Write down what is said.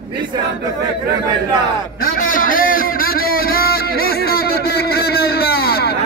نیستم به فکر ملت. نه مجلس نه دولت، نیستم به فکر ملت.